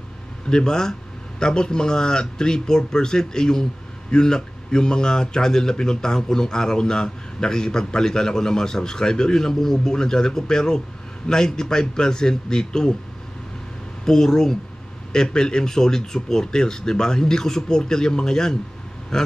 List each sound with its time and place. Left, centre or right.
0.5 s a man's voice: centre
14.0 s a man's voice: centre